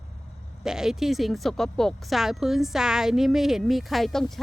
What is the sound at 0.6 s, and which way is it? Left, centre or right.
Speech, centre.